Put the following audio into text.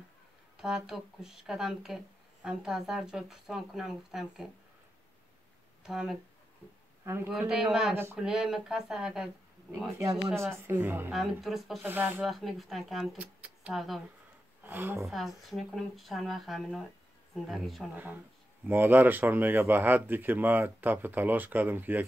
تا حتی کوشش کردم که هم تا از هر جای پرسان کنم، گفتم که تا همه گرده ما اگه کلیه ما کس اگر همه درست باشه. بعض وقت می‌گفتن که هم تو سودا ما سودا می‌کنیم، چند وقت همینا زندگیشون آرام. مادرشان می‌گه به حدی که ما تپ تلاش کردم که یک.